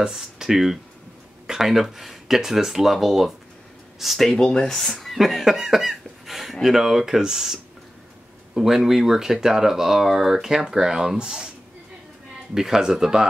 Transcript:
To kind of get to this level of stableness, you know, because when we were kicked out of our campgrounds because of the